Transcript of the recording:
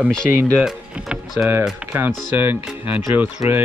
I machined it, so I've countersunk and drilled through.